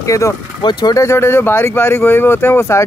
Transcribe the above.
के तो वो छोटे छोटे जो बारीक बारीक हुए हुए होते हैं वो साइड।